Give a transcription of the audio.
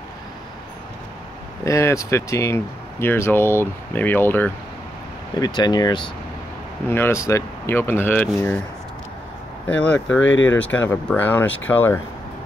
And it's 15 years old, maybe older, maybe 10 years. You notice that you open the hood and you're, hey look, the radiator's kind of a brownish color.